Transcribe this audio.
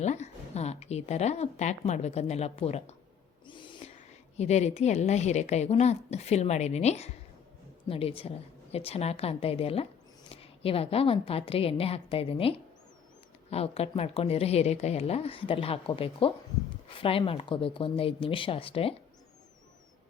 ಹಾಂ, ಈ ಥರ ಪ್ಯಾಕ್ ಮಾಡಬೇಕು ಅದನ್ನೆಲ್ಲ ಪೂರ. ಇದೇ ರೀತಿ ಎಲ್ಲ ಹೀರೆಕಾಯಿಗೂ ನಾನು ಫಿಲ್ ಮಾಡಿದ್ದೀನಿ. ನೋಡಿ, ಚೆನ್ನಾಗಿ ಕಾಣ್ತಾ ಇದೆಯಲ್ಲ. ಇವಾಗ ಒಂದು ಪಾತ್ರೆಗೆ ಎಣ್ಣೆ ಹಾಕ್ತಾಯಿದ್ದೀನಿ. ಅವು ಕಟ್ ಮಾಡ್ಕೊಂಡಿರೋ ಹೀರೆಕಾಯಿ ಎಲ್ಲ ಇದರಲ್ಲಿ ಹಾಕ್ಕೋಬೇಕು. ಫ್ರೈ ಮಾಡ್ಕೋಬೇಕು ಒಂದು 5 ನಿಮಿಷ ಅಷ್ಟೇ.